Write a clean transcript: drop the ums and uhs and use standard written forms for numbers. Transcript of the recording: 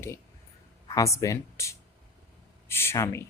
Husband, Swami.